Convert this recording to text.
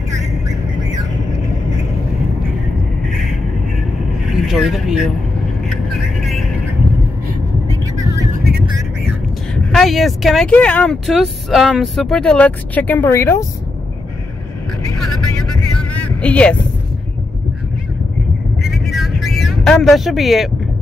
Enjoy the view. Hi, yes, can I get two super deluxe chicken burritos? Yes. Anything else for you? That should be it.